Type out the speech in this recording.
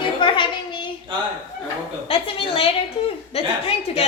You for having me. You're welcome. Let's meet later too. Let's drink together.